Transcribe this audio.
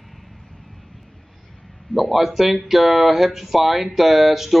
No, I think I have to find a stone.